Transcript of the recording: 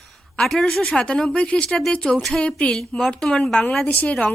1897 খ্রিস্টাব্দের 4 এপ্রিল বর্তমান বাংলাদেশের।